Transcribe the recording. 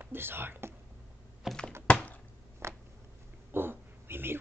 This is hard. Oh, we made.